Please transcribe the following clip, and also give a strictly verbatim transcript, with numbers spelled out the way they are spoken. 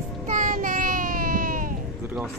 Stronę. W drugą.